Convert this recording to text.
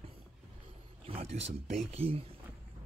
You want to do some baking?